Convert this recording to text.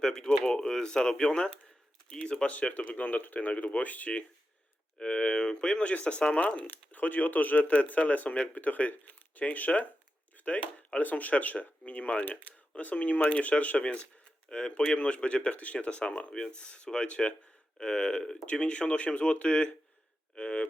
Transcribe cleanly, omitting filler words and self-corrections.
Prawidłowo zarobione. I zobaczcie, jak to wygląda tutaj na grubości. Pojemność jest ta sama. Chodzi o to, że te cele są jakby trochę cieńsze w tej, ale są szersze minimalnie. One są minimalnie szersze, więc pojemność będzie praktycznie ta sama. Więc słuchajcie, 98 zł.